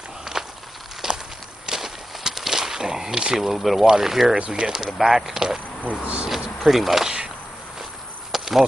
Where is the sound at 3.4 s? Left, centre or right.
Centre.